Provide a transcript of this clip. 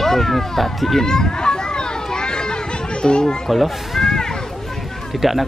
Mubtadiin. Itu golf. Tidak.